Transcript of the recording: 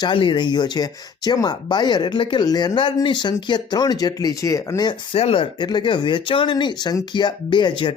ચાલી રહ્યો છે, જેમાં બાયર એટલે કે લેનારની સંખ્યા 3 જેટલી છે અને સેલર એટલે કે વેચાણની સંખ્યા 2 જેટલી.